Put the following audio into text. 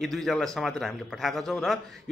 यी दुईजनालाई समातेर हामीले पठाएका छौँ र।